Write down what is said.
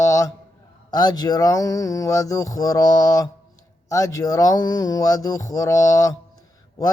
আজরান ওয়া যুখরা, আজরান ওয়া যুখরা।